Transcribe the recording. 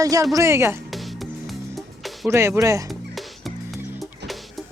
Gel gel buraya gel. Buraya buraya.